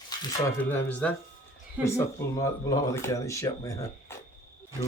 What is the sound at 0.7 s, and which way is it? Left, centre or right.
Speech, centre.